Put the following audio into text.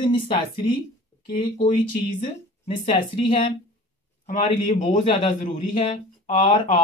Necessary, कि कोई चीज़ necessary है, हमारे लिए बहुत ज़्यादा ज़रूरी है। और।